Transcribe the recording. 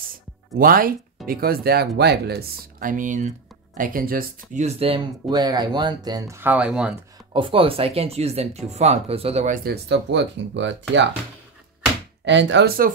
Why? Because they are wireless. I mean, I can just use them where I want and how I want. Of course, I can't use them too far because otherwise they'll stop working, but yeah. And also